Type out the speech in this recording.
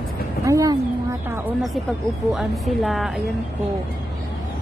Ayan, mga tao, nasipag-upuan sila. Ayan po.